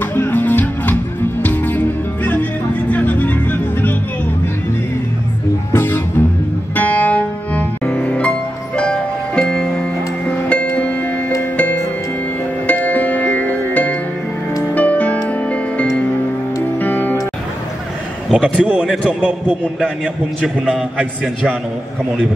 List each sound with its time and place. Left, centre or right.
0.1 s music: left
5.7 s music: left
12.6 s music: centre
18.6 s a man's voice: centre